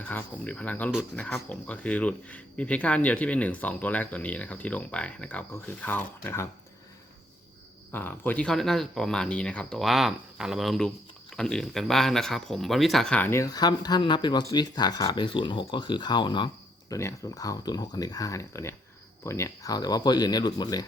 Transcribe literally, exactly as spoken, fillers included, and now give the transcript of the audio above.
นะครับผมหรือพลังก็หลุดนะครับผมก็คือหลุดมีเพียงแค่อันเดียวที่เป็น หนึ่ง สอง ตัวแรกตัวนี้นะครับที่ลงไปนะครับก็คือเข้านะครับ อ่าโพยที่เข้าน่าจะประมาณนี้นะครับ แต่ว่าเรามาลองดูอันอื่นกันบ้างนะครับ ผมวันวิสาขาเนี่ยถ้าถ้านับเป็นวันวิสาขาเป็นศูนย์หกก็คือเข้าเนาะตัวเนี้ยศูนย์เข้าศูนย์หกกับหนึ่งห้าเนี่ยตัวเนี้ยโพยเนี้ยเข้าแต่ว่าโพยอื่นเนี่ยหลุดหมดเลย